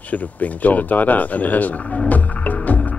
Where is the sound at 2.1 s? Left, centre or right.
Left.